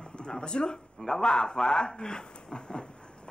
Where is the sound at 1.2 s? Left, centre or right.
Left.